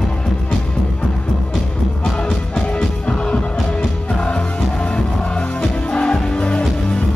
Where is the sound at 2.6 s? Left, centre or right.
Left.